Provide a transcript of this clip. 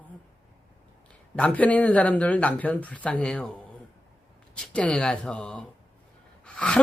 남편 있는 사람들 남편 불쌍해요. 직장에 가서 하루.